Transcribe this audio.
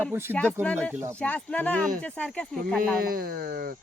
आपण सिद्ध करून दाखवलं आपण. शासनानं आमच्यासारख्याच निकाल लावला. तुम्ही.